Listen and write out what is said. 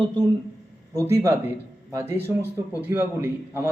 নতুন প্রতিভাদের বা যে সমস্ত প্রতিভাগুলি।